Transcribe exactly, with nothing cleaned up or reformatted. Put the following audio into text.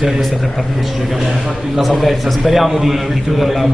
In queste tre partite ci giochiamo la salvezza, speriamo di, di chiuderla.